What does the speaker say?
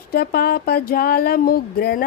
పాపజాలముగ్రన.